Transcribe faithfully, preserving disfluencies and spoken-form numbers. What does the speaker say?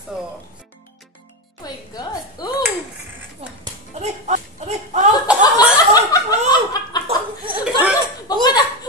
Oh. Oh my God. Ooh! Aray! Aray! Oh! Oh! Oh! Oh! Baka na!